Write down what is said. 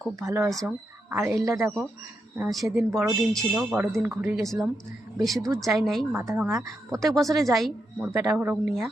খুব ভালো আছো। আর এল্লা দেখো, সেদিন বড়দিন ছিল, বড়দিন ঘুরে গেছিলাম, বেশি দূর যাই নাই, মাথাভাঙা প্রত্যেক বছরে যাই মোর বেটা ঘরক নিয়ে।